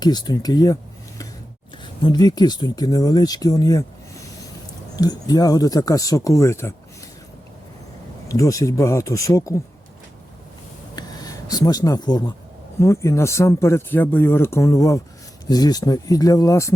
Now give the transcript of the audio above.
Кістоньки є. Ну, дві кістоньки невеличкі он є. Ягода така соковита. Досить багато соку. Смачна форма. Ну і насамперед я би його рекомендував, звісно, і для власного.